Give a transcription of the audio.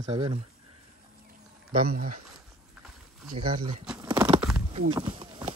A ver, vamos a llegarle. Uy.